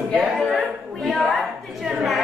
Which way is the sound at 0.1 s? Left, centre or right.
Centre.